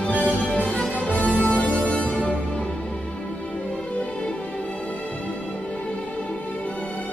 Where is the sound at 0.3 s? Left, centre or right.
Left.